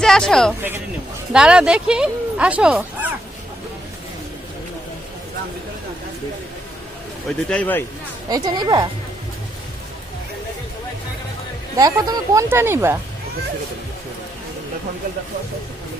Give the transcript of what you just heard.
আসো, দাঁড়া দেখি, আসো। ওই দুটাই ভাই। এইটা নিবা? দেখো তুমি কোনটা নিবা। দেখো আঙ্কেল, দেখো।